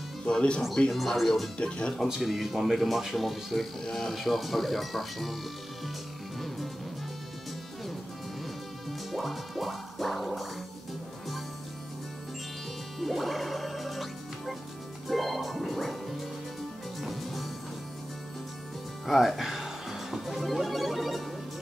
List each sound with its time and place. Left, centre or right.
0.2 s speech: left
0.9 s speech: centre
1.6 s speech: left
2.2 s speech: centre
9.1 s music: centre
13.0 s music: centre
19.0 s music: centre